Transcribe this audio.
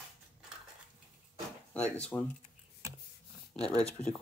I like this one. That red's pretty cool.